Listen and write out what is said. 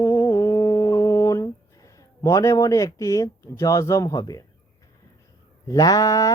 মনে মনে একটি জজম হবে। লা।